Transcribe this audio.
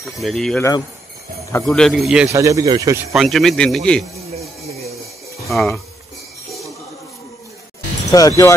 বেরিয়ে গেলাম। ঠাকুরের ইয়ে সাজাবি কেউ পঞ্চমীর দিন নাকি? হ্যাঁ, কেউ।